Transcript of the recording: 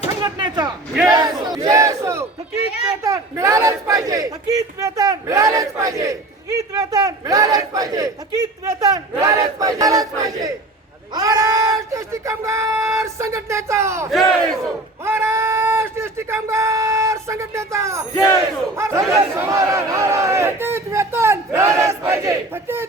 संघटनेचा. थकीत वेतन मिळालंच पाहिजे. थकीत वेतन मिळालेच पाहिजे. थकीत वेतन मिळालेच पाहिजे. थकीत वेतन मिळालेच पाहिजे. मिळालेच पाहिजे. महाराष्ट्र एसटी कामगार संघटनेचा. महाराष्ट्र एसटी कामगार संघटनेचा. थकीत वेतन मिळालेच पाहिजे. थकीत.